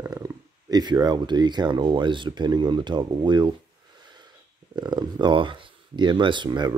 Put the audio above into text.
If you're able to, you can't always, depending on the type of wheel. Oh, yeah, most of them have a